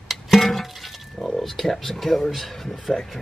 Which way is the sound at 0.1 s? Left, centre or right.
Centre.